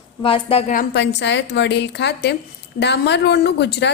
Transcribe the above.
વાંસદા ગ્રામ પંચાયત વડીલ ખાતે ડામર રોડનું ગુજરાત.